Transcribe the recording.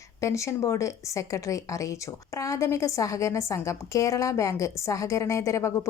Pension board secretary അറിയിച്ചു. പ്രാഥമിക സഹകരണ സംഘം കേരള ബാങ്ക് സഹകരണേതര വകുപ്പ്.